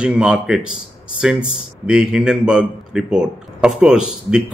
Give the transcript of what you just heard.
Markets since the Hindenburg report. Of course, the